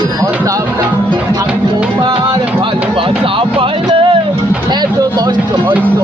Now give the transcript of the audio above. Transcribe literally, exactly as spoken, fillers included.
হতাম না। আমি তোমার ভালোবাসা পাইলে এত কষ্ট হয়তো।